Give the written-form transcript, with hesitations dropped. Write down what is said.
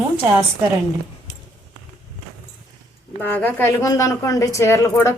చేస్తారండి. బాగా కలిగి ఉందనుకోండి చీరలు కూడా.